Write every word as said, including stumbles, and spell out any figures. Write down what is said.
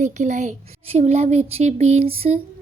देखील आहे. शिमला मिरची, बीन्स.